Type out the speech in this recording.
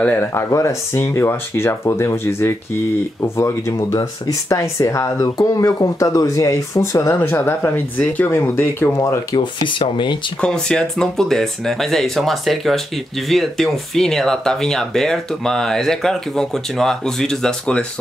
Galera, agora sim, eu acho que já podemos dizer que o vlog de mudança está encerrado. Com o meu computadorzinho aí funcionando, já dá pra me dizer que eu me mudei, que eu moro aqui oficialmente, como se antes não pudesse, né? Mas é isso, é uma série que eu acho que devia ter um fim, né? Ela tava em aberto, mas é claro que vão continuar os vídeos das coleções.